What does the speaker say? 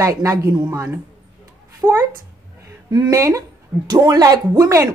Like nagging woman. Fourth, men don't like women.